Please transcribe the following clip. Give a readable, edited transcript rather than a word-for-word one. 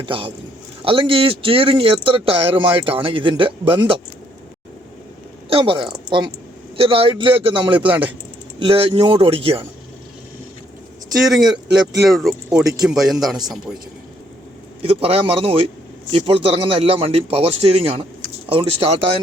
ആവുന്നു, അല്ലെങ്കിൽ ഈ സ്റ്റിയറിംഗ് എത്ര ടയറുമായിട്ടാണ് ഇതിന്റെ ബന്ധം? ഞാൻ പറയാം. അപ്പം ഈ റൈറ്റിലേക്ക് നമ്മളിപ്പോൾ വേണ്ടേ ഇങ്ങോട്ട് ഓടിക്കുകയാണ്. സ്റ്റിയറിങ് ലെഫ്റ്റിലോട്ട് ഓടിക്കുമ്പോൾ എന്താണ് സംഭവിക്കുന്നത്? ഇത് പറയാൻ മറന്നുപോയി. ഇപ്പോൾ തിറങ്ങുന്ന എല്ലാ വണ്ടിയും പവർ സ്റ്റിയറിംഗ് ആണ്. അതുകൊണ്ട് സ്റ്റാർട്ടായതിന്.